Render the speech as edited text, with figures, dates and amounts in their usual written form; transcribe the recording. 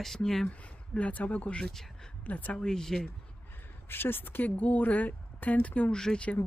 Właśnie dla całego życia, dla całej ziemi. Wszystkie góry tętnią życiem.